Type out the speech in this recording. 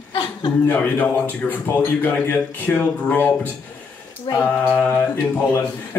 No, you don't want to go for Poland. You're going to get killed, robbed in Poland.